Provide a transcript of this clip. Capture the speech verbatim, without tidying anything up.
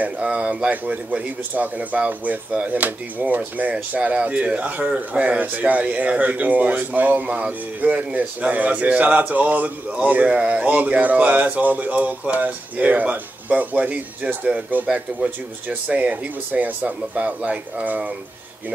Um, like what what he was talking about with uh, him and D Warrens, man. Shout out to yeah, I heard, I man, heard they, I heard Scotty and D Warrens. Boys, oh my yeah. That's goodness, man. yeah. I said, Shout out to all the all the all the yeah, got new class, all the old class, yeah. everybody. But what he just uh, go back to what you was just saying. He was saying something about like um, you know.